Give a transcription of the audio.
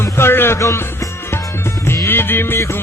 கழகம் நீதிமிகும்.